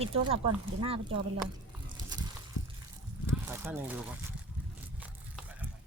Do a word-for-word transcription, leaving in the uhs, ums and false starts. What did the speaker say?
ปิดโทรศัพท์ก่อน เดี๋ยวหน้าไปจอไปเลย แต่ท่านยังอยู่ปะ